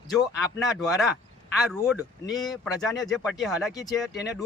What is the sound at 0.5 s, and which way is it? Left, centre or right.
Speech, centre.